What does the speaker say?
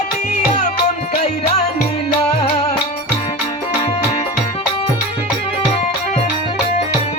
দিয়া মন কাইরা নিলা।